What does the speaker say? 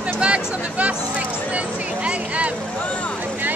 The bags on the bus, 6:30 a.m. Okay.